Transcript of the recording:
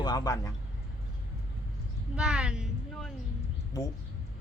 เอาบ้านหยัง บ้านโนน บุ